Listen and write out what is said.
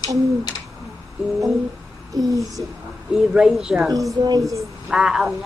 N E Erasure. Eraser. Ba âm nhá.